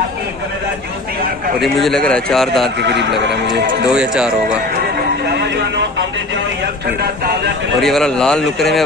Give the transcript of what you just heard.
और ये मुझे लग रहा है 4 दांत के करीब लग रहा है मुझे, 2 या 4 होगा। और ये वाला लाल नुकरे में।